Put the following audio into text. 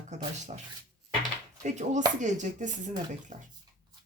Arkadaşlar. Peki olası gelecekte sizi ne bekler?